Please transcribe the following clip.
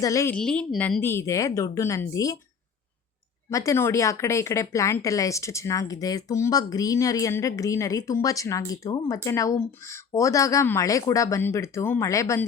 ಇಲ್ಲಿ ನಂದಿ ಇದೆ, ದೊಡ್ಡ ನಂದಿ. ಮತ್ತು ನೋಡಿ, ಆ ಕಡೆ ಈ ಕಡೆ ಪ್ಲ್ಯಾಂಟ್ ಎಲ್ಲ ಎಷ್ಟು ಚೆನ್ನಾಗಿದೆ. ತುಂಬ ಗ್ರೀನರಿ ಅಂದರೆ ಗ್ರೀನರಿ, ತುಂಬ ಚೆನ್ನಾಗಿತ್ತು. ಮತ್ತು ನಾವು ಹೋದಾಗ ಮಳೆ ಕೂಡ ಬಂದುಬಿಡ್ತು. ಮಳೆ ಬಂದು.